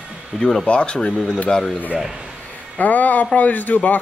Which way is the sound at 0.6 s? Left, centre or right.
Left.